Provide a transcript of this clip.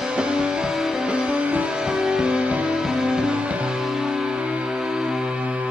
(no speech)